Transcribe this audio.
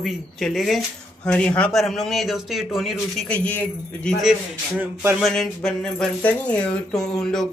भी चले गए। और यहाँ पर हम लोग ने दोस्तों ये टोनी रूसी का ये जिसे परमानेंट बनता नहीं है तो उन लोग।